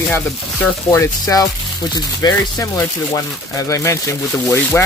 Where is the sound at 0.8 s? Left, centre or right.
Left.